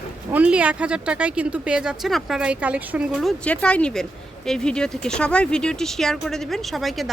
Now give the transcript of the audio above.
Only 1000 টাকায় কিন্তু পেয়ে যাচ্ছেন আপনারা এই কালেকশনগুলো, যেটাই নেবেন এই ভিডিও থেকে। সবাই ভিডিওটি শেয়ার করে দেবেন সবাইকে।